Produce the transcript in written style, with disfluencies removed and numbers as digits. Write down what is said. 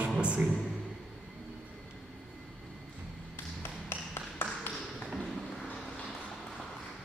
Василь.